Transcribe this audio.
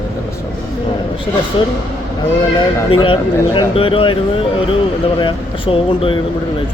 പ്രശ്നം. പക്ഷെ രസമായിരുന്നു അത്. നല്ല നിങ്ങൾ രണ്ടുപേരും ആയിരുന്നു ഒരു എന്താ പറയുക, ഷോ കൊണ്ടുപോയി ഇവിടെ.